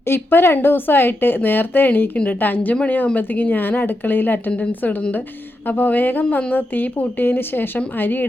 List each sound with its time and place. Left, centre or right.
0.0 s a woman's voice: left